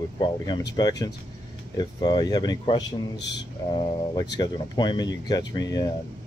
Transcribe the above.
With Quality Home Inspections. If you have any questions, like schedule an appointment, you can catch me at